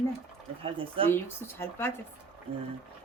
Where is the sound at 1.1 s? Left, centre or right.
Centre.